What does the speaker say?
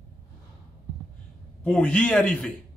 Pour y arriver,